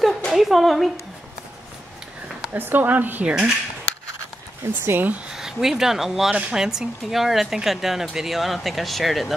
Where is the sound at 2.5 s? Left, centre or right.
Right.